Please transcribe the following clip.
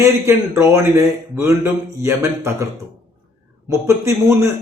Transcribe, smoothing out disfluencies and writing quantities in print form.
American ഡ്രോണിനെ വീണ്ടും Yemen തകർത്തു. 33.